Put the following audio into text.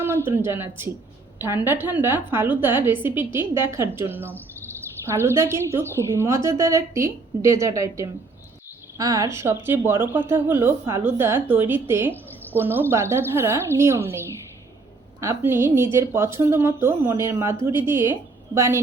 আমন্ত্রণ জানাচ্ছি ঠান্ডা ঠান্ডা ফালুদা রেসিপিটি দেখার জন্য। ফালুদা কিন্তু খুবই মজাদার একটি ডেজার্ট আইটেম। আর সবচেয়ে বড় কথা হলো, ফালুদা তৈরিতে কোনো বাঁধাধরা নিয়ম নেই। আপনি নিজের পছন্দ মতো মনের মাধুরী দিয়ে বানিয়ে।